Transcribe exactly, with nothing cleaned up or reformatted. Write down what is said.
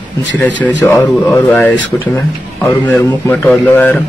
छिराइसकेपछि अरू अरू आयो स्कुटीमा, अरू मेरो मुखमा टर्च लगाएर।